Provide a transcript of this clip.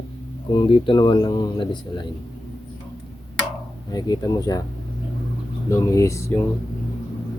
Kung dito naman ang na-disalign, makikita mo siya, lumihis yung.